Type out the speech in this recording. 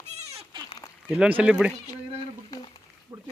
ಇಲ್ಲೊಂದ್ಸಲಿ ಬಿಡಿ.